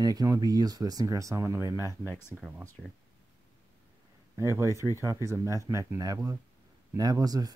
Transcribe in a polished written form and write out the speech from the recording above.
And it can only be used for the synchro summon of a Mathmech synchro monster. Now I play 3 copies of Mathmech Nabla. Nabla's